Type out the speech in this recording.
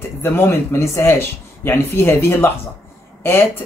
The moment ما ننساهاش، يعني في هذه اللحظة. At.